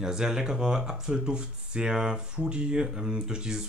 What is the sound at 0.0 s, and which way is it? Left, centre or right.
Speech, centre.